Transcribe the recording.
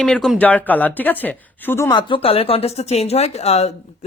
এরকম dark colour, ঠিক আছে? শুধুমাত্র কালার কন্ট্রাস্টটা চেঞ্জ হয়।